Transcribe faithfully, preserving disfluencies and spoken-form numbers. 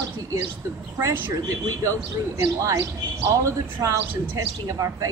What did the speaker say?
Is the pressure that we go through in life, all of the trials and testing of our faith.